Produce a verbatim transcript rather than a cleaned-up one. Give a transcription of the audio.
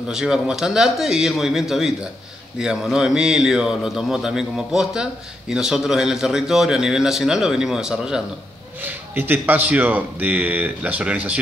Lo lleva como estandarte y el movimiento Evita, digamos, ¿no? Emilio lo tomó también como posta y nosotros en el territorio a nivel nacional lo venimos desarrollando. Este espacio de las organizaciones